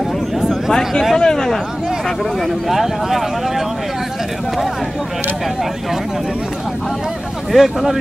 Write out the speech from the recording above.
ए चला.